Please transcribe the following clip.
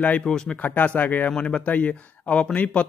Life है उसमें खटास आ गया है। मैंने बताइए, अब अपने ही।